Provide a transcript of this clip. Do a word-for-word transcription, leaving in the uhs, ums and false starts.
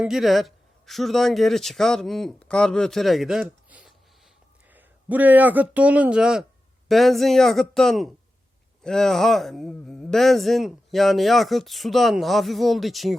Girer. Şuradan geri çıkar. Karbüratöre gider. Buraya yakıt dolunca benzin yakıttan e, ha, benzin yani yakıt sudan hafif olduğu için.